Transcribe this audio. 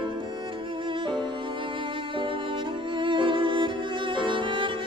(no speech)